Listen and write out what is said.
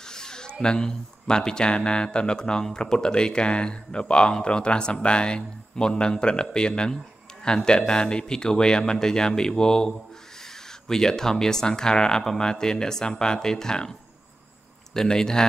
នឹងបានពិចារណាទៅនៅក្នុងព្រះពុទ្ធដីកាដែលព្រះអង្គទ្រង់ត្រាស់សម្ដែងមុននឹងព្រះនិព្វានហ្នឹង ហន្តដានិភិក្ខវេអមន្តយាមិវោវិយធម្មាសង្ខារាអបមាទេនសម្បាទេថ ដែលន័យថា។